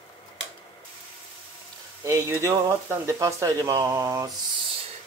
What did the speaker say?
茹で終わったんでパスタ入れます。